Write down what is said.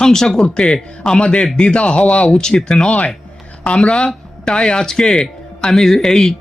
প্রশংসা করতে আমাদের দ্বিধা হওয়া উচিত নয়। আমরা তাই আজকে আমি এই